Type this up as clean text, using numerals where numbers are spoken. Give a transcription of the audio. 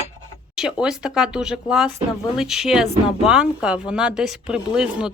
Ще ось така дуже класна величезна банка, вона десь приблизно